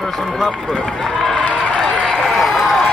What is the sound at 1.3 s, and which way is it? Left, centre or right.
Run, left.